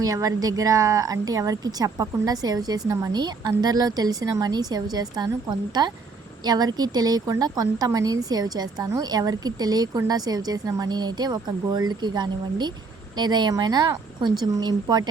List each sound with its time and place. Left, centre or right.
0.0 s a woman's voice: centre